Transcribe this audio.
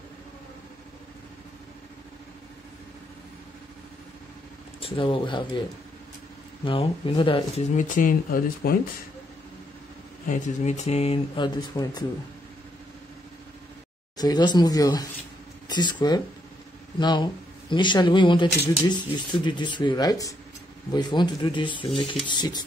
So that's what we have here. Now we know that it is meeting at this point, and it is meeting at this point too. So you just move your T-square. Now initially when you wanted to do this, you still do this way, right? But if you want to do this, you make it sit.